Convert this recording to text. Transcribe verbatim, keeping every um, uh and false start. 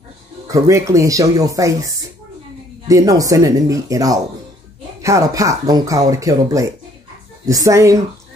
correctly and show your face, then don't say nothing to me at all. How the pot gonna call the kettle black? The same.